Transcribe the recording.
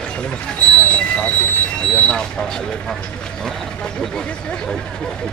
Ayyana, आपका अय्यना।